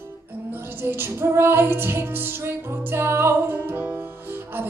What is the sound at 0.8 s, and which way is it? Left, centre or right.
Music, right.